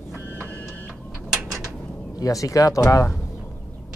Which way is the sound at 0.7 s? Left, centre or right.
Left.